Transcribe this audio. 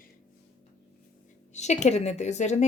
Şekerini de üzerine.